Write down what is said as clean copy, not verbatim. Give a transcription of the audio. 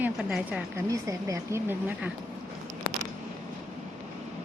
งปานใดจ้ะก็มีแสงแดดนิดนึงนะคะ